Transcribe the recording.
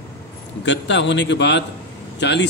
गत्ता होने के बाद 40।